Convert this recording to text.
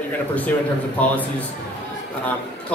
You're going to pursue in terms of policies.